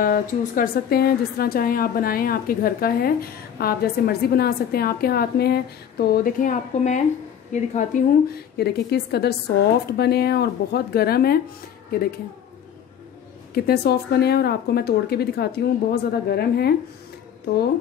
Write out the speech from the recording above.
Choose कर सकते हैं, जिस तरह चाहें आप बनाएं, आपके घर का है, आप जैसे मर्ज़ी बना सकते हैं, आपके हाथ में है। तो देखें आपको मैं ये दिखाती हूँ, ये देखें किस कदर सॉफ्ट बने हैं और बहुत गर्म है। ये देखें कितने सॉफ्ट बने हैं और आपको मैं तोड़ के भी दिखाती हूँ, बहुत ज़्यादा गर्म है। तो।